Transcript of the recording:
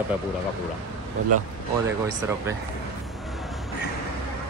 है पूरा का पूरा, मतलब वो देखो इस तरफ पे।